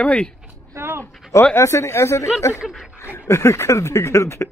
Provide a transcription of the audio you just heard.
भाई। ओए ऐसे नहीं, ऐसे नहीं। कर दे, कर दे।